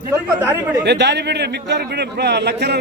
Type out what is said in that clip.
ದಾರಿ ಬಿಡ್ರಿ, ಮಿಕ್ಕವ್ರು ಬಿಡಿ, ಲೆಕ್ಚರರ್.